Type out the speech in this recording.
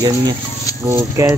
नहीं है वो क्या।